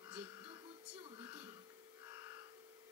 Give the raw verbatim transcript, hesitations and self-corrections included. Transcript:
じっとこっちを見てる。